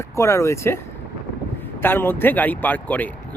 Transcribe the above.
করা রয়েছে, তার মধ্যে গাড়ি পার্ক করে।